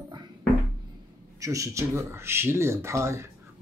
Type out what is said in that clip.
就是这个洗脸台。